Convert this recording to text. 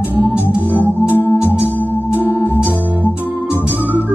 (no speech)